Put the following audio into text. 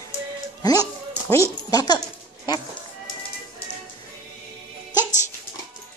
Annette, wait, back up, back. Catch.